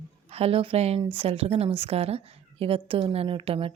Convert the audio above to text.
Hello friends, ಎಲ್ರಿಗೂ ನಮಸ್ಕಾರ. ಇವತ್ತು ನಾನು ಟೊಮೆಟೊ.